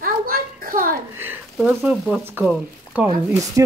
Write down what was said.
I want corn. We also bought corn. Corn is still.